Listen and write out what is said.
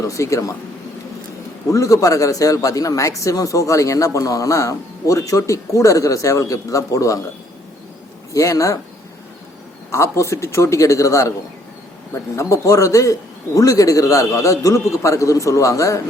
சீக்கிரமாக. உள்ளுக்கு பறக்கிற சேவல் பார்த்தீங்கன்னா மேக்ஸிமம் சோக்காலிங்க என்ன பண்ணுவாங்கன்னா ஒரு சோட்டி கூட இருக்கிற சேவலுக்கு இப்படி தான் போடுவாங்க. ஏன்னா ஆப்போசிட் சோட்டிக்கு எடுக்கிறதா இருக்கும். பட் நம்ம போடுறது உள்ளுக்கு எடுக்கிறதா இருக்கும். அதாவது துளுப்புக்கு பறக்குதுன்னு சொல்லுவாங்க.